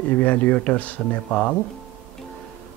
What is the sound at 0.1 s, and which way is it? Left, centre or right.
Speech, left.